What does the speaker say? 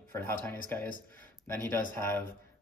For how tiny this guy is. Then he does have